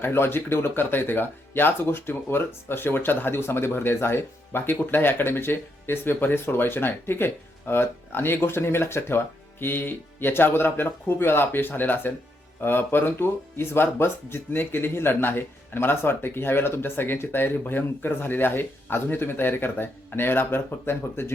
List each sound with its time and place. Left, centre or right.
0.0 s speech: left